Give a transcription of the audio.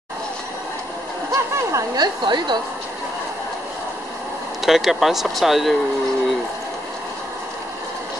行緊水度。佢腳板濕晒咯。